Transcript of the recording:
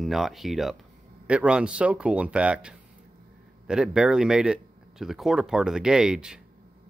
Not heat up. It runs so cool, in fact, that it barely made it to the quarter part of the gauge.